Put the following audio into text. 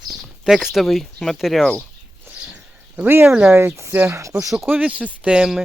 Текстовий матеріал. Виявляється, пошукові системи.